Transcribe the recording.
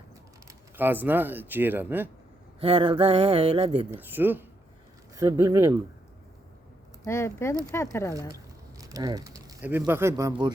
Gazna ceyranı. Herhalde he, öyle dedi. Su. Su bilmiyorum. He, benim faturalar. He. E ben bakayım ben borcu.